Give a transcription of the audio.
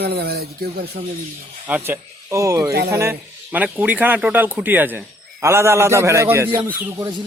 আলাদা ভ্যারাইটি, কেউ কারোর সঙ্গে মিলবে না। আচ্ছা, ও এখানে মানে 20খানা টোটাল খুঁটি আছে, আলাদা আলাদা ভ্যারাইটি আছে। দিয়ে আমি শুরু করেছিলাম।